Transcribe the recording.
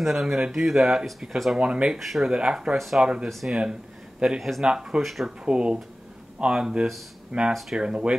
That I'm going to do that is because I want to make sure that after I solder this in, that it has not pushed or pulled on this mast here. And the way